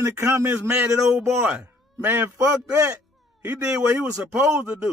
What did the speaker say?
In the comments mad at old boy. Man, fuck that. He did what he was supposed to do.